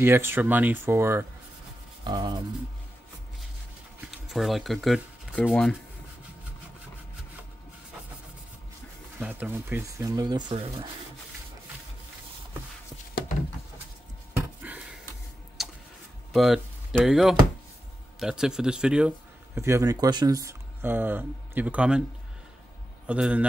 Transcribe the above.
The extra money for like a good one. That thermal paste is gonna live there forever. But there you go. That's it for this video. If you have any questions, leave a comment. Other than that,